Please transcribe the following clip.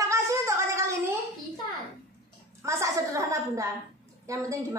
Terima kasih untuk kali ini. Masak sederhana Bunda. Yang penting.